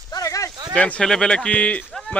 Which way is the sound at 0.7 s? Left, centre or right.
Left.